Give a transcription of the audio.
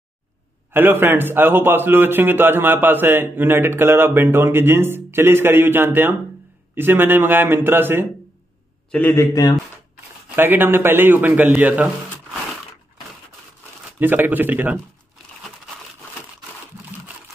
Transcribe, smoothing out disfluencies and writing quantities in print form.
Hello friends, I hope आप लोग अच्छे होंगे। तो आज हमारे पास है United colour of बेंटोन की जीन्स। चलिए इसका रिव्यू जानते हैं हम। इसे मैंने मंगाया मिंत्रा से। चलिए देखते हैं हम। पैकेट हमने पहले ही ओपन कर लिया था। जीन्स का पैकेट कुछ इस तरीके से।